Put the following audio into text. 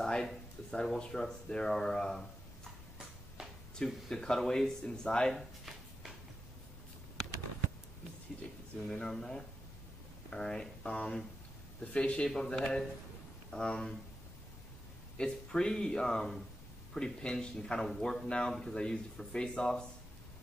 The sidewall struts, there are two the cutaways inside. TJ can zoom in on that. All right. The face shape of the head, it's pretty pinched and kind of warped now because I used it for face-offs.